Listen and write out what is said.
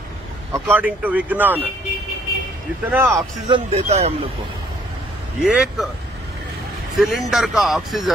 According to विज्ञान इतना oxygen देता है हम लोग को। एक सिलेंडर का ऑक्सीजन।